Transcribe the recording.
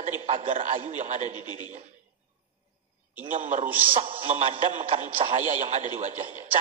Tadi pagar ayu yang ada di dirinya. Inya merusak, memadamkan cahaya yang ada di wajahnya.